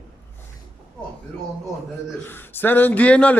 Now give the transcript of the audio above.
11, 10, 10 nedir? Sen ön diğerini hallet.